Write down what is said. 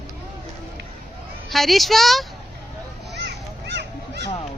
ഹരീഷ്വാ.